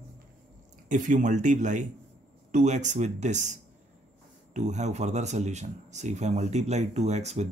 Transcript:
If you multiply 2x with this to have further solution. So if I multiply 2x with